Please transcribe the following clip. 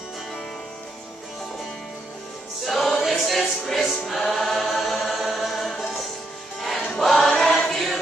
So this is Christmas, and what have you